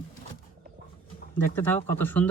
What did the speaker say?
দেখতে থাকো কত সুন্দর।